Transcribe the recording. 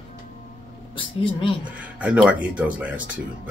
Excuse me. I know I can eat those last two.